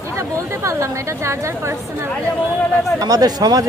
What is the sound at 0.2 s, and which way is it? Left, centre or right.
Speech, right.